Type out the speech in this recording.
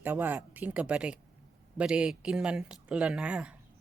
แต่ว่าพิงก็บ่ได้กินมันแล้วนะ